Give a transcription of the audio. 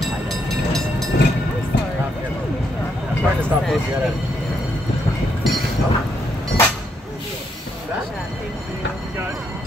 I'm sorry. Trying to stop close. Thank you. Thank you.